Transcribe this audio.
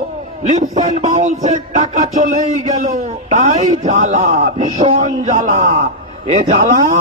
Lips and বাউন্ডসের টাকা চলেই গেল। তাই জ্বালা, ভীষণ জ্বালা, এ জ্বালা।